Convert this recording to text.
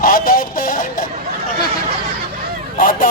आता.